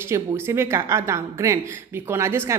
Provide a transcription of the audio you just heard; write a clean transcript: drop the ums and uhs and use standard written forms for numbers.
Vegetable, say make I add am green, because na this kind.